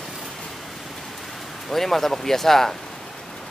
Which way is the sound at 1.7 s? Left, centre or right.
Centre.